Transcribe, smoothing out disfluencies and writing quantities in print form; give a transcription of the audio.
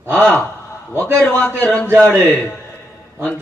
હા, વગર વાંકે રંજાડે. અને.